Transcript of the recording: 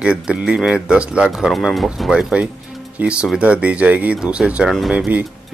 कि दिल्ली में 10 लाख घरों में मुफ्त वाईफाई की सुविधा दी जाएगी। दूसरे चरण में भी।